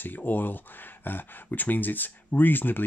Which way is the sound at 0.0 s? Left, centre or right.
Left.